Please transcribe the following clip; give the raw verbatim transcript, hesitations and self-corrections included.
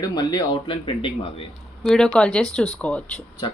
మళ్ళీ outline printing మాది. Video call చేసి చూసుకోవచ్చు.